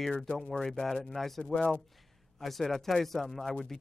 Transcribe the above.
Don't worry about it. And I said, well, I said, I'll tell you something. I would be